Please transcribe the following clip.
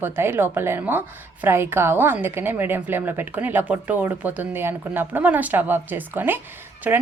పోతాయి, లోపలేమో ఫ్రై కావు. అందుకనే మీడియం ఫ్లేమ్లో పెట్టుకుని ఇలా పొట్టు ఊడిపోతుంది అనుకున్నప్పుడు మనం స్టవ్ ఆఫ్ చేసుకొని చూడండి.